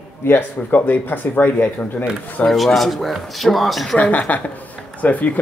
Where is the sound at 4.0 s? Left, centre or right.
Left.